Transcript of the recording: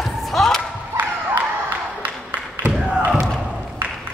さあ。